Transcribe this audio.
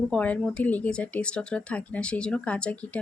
কড়াইয়ের মধ্যে লেগে যায়, টেস্ট অতটা থাকে না, সেই জন্য কাঁচা ঘিটা।